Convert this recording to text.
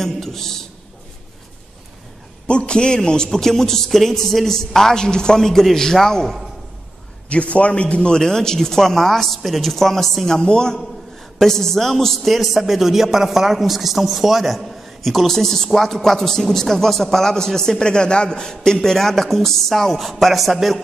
Por quê, irmãos? Porque muitos crentes, eles agem de forma igrejal, de forma ignorante, de forma áspera, de forma sem amor. Precisamos ter sabedoria para falar com os que estão fora. Em Colossenses 4, 4, 5 diz que a vossa palavra seja sempre agradável, temperada com sal, para saber